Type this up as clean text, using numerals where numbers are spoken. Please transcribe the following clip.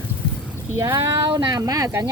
เขียวน้ำมากกัน